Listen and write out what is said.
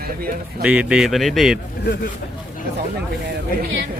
ดีดดีตัวนี้ดีด 2-1เป็นไงล่ะพี่?